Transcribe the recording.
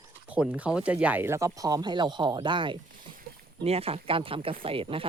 ผลเขาจะใหญ่แล้วก็พร้อมให้เราห่อได้ เนี่ยค่ะ การทำเกษตรนะคะ